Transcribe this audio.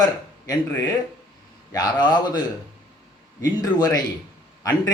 என்று யாராவது இன்று வரை.